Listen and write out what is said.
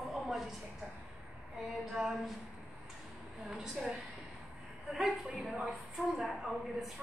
On my detector. And I'm just going to, and hopefully, you know, from that I will get a